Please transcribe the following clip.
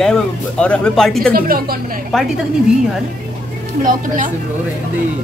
और हमें पार्टी तक नहीं दी यार। ब्लॉग तो बना।